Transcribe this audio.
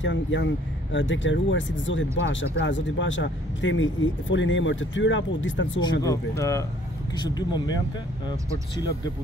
Janë deklaruar si të zotit Basha, pra zoti Basha, themi, i foli në emër të tyre apo u distancua nga grupi? Kishte dy momente për të cilat.